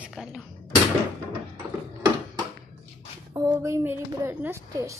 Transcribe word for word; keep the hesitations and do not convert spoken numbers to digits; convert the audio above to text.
कर लो। हो गई मेरी ब्राइटनेस तेज।